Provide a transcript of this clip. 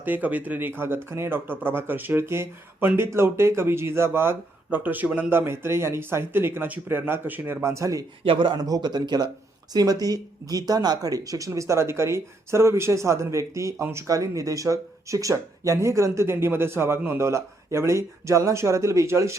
कवयित्री रेखा गतखने, डॉक्टर प्रभाकर शेळके, पंडित लवटे, कवी जिजा वाघ, डॉक्टर शिवनंदा मेहत्रे यांनी साहित्य लेखनाची प्रेरणा कशी निर्माण झाली यावर अनुभव कथन केलं. श्रीमती गीता नाकाडे, शिक्षण विस्तार अधिकारी, सर्व विषय साधन व्यक्ती, अंशकालीन निदेशक शिक्षक यांनीही ग्रंथदिंडीमध्ये सहभाग नोंदवला. यावेळी जालना शहरातील 42.